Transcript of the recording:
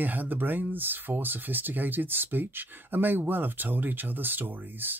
Had the brains for sophisticated speech and may well have told each other stories.